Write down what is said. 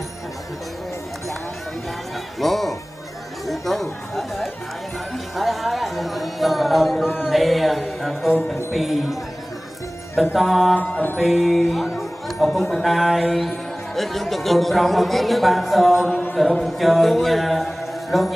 មកទៅ សូមបន្តគ្រប់គ្នាកូនទាំងពីរបន្តអំពីឪពុកម្ដាយកូនប្រុសមកទៀត ខ្ញុំបាទសូមគោរពអញ្ជើញលោក។